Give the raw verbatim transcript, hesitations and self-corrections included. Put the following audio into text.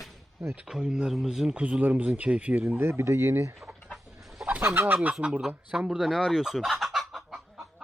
Evet, koyunlarımızın, kuzularımızın keyfi yerinde. Bir de yeni. Sen ne arıyorsun burada? Sen burada ne arıyorsun?